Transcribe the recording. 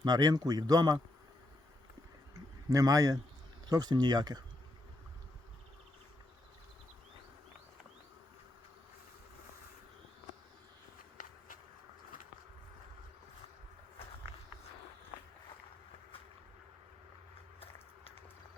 На ринку і вдома немає зовсім ніяких.